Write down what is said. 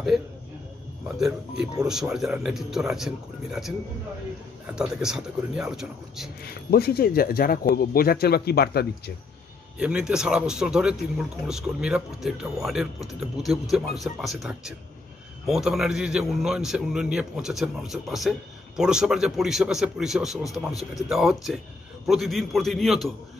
আমাদের এই পৌরসভার যারা নেতৃত্বরা আছেন, কর্মীরা আছেন, তাদেরকে সাথে করে নিয়ে আলোচনা করছি। বলছি যে যারা বোঝাচ্ছেন বা কি বার্তা দিচ্ছেন? এমনিতে সারা বছর ধরে তৃণমূল কংগ্রেস কর্মীরা প্রত্যেকটা ওয়ার্ডের প্রত্যেকটা বুথে বুথে মানুষের পাশে থাকছেন। মমতা ব্যানার্জির যে উন্নয়ন, সে উন্নয়ন নিয়ে পৌঁছাচ্ছেন মানুষের পাশে। পৌরসভার যে পরিষেবা, সে পরিষেবা সমস্ত মানুষের কাছে দেওয়া হচ্ছে প্রতিদিন প্রতিনিয়ত।